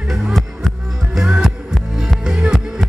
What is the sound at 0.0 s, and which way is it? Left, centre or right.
Music, centre.